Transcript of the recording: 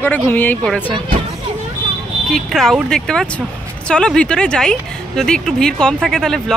করে ঘুমিয়েই পড়েছে। কি ক্রাউড দেখতে পাচ্ছ? চলো ভিতরে যাই, যদি একটু ভিড় কম থাকে তাহলে।